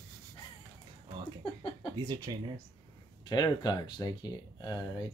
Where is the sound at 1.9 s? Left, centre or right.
Centre.